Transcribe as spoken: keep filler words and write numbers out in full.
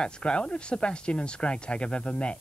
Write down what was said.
That's great. I wonder if Sebastian and Scragtag have ever met.